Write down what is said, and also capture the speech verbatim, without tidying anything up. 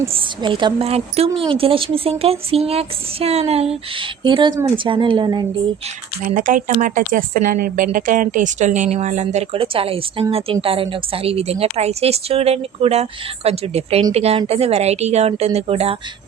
Welcome back to me Vijayalakshmi Shankar C X channel. ఈరోజు మన ఛానల్లోనండి బెండకాయ టమాటా చేస్తున్నాను. బెండకాయ అంటే ఇష్టం లేని వాళ్ళందరూ కూడా చాలా ఇష్టంగా తింటారండి. ఒకసారి ఈ విధంగా ట్రై చేసి చూడండి కూడా, కొంచెం డిఫరెంట్గా ఉంటుంది, వెరైటీగా ఉంటుంది కూడా.